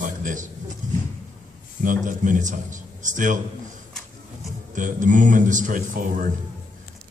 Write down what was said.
Like this. Not that many times. Still, the movement is straightforward.